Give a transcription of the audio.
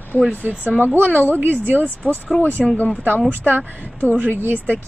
Пользуются. Могу аналогию сделать с посткроссингом, потому что тоже есть такие.